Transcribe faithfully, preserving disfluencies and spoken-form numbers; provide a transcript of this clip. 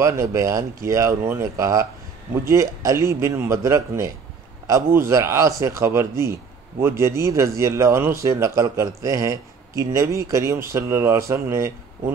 ने बयान किया, उन्होंने कहा, मुझे अली बिन मदरक ने अबू ज़रआ से ख़बर दी, वो जरीर रज़ी अल्लाह अन्हु से नकल करते हैं कि नबी करीम सल्लल्लाहु अलैहि वसल्लम ने उन।